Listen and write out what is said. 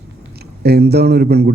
എന്താണ് ഒരു പെൺകുട്ടി?